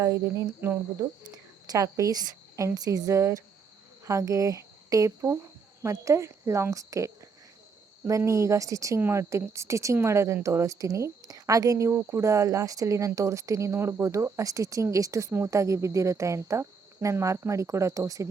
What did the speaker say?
ಇದ್ದೀನಿ, ನೋಡ್ಬೋದು. Chalk piece and scissor, ಹಾಗೆ ಟೇಪು ಮತ್ತು ಲಾಂಗ್ ಸ್ಕೇಲ್. ಬನ್ನಿ, ಈಗ ಸ್ಟಿಚಿಂಗ್ ಮಾಡ್ತೀನಿ. ಸ್ಟಿಚಿಂಗ್ ಮಾಡೋದನ್ನು ತೋರಿಸ್ತೀನಿ. ಹಾಗೆ ನೀವು ಕೂಡ ಲಾಸ್ಟಲ್ಲಿ ನಾನು ತೋರಿಸ್ತೀನಿ, ನೋಡ್ಬೋದು ಆ ಸ್ಟಿಚಿಂಗ್ ಎಷ್ಟು ಸ್ಮೂತಾಗಿ ಬಿದ್ದಿರುತ್ತೆ ಅಂತ. ನಾನು ಮಾರ್ಕ್ ಮಾಡಿ ಕೂಡ ತೋರಿಸಿದ್ದೀನಿ.